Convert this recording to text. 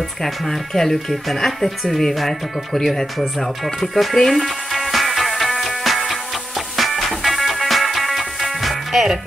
Kockák már kellőképpen áttetszővé váltak, akkor jöhet hozzá a paprikakrém. Erre